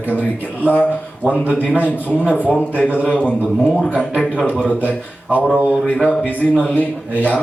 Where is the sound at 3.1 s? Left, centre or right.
Left.